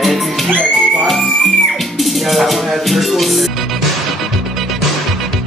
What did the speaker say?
If you see like spots, yeah, that one has circles.